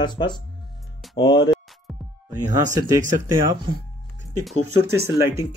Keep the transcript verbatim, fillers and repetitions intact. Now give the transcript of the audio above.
आसपास। और यहाँ से देख सकते हैं आप कितनी खूबसूरती से लाइटिंग।